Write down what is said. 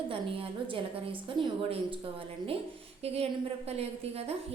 ధనియాలు, జీలకర్ర వేసుకొని ఇవి కూడా వేయించుకోవాలండి. ఇక ఎండుమిరపకాయలు వేగుతాయి కదా.